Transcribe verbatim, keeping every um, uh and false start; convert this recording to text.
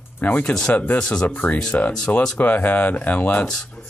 Now we could set this as a preset. So let's go ahead and let's